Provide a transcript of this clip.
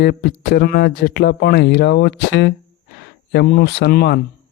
એ પિક્ચરના જેટલા પણ હીરાઓ છે એમનું સન્માન.